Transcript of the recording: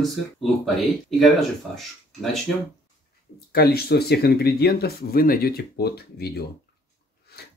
Сыр, лук-порей и говяжий фарш. Начнем. Количество всех ингредиентов вы найдете под видео.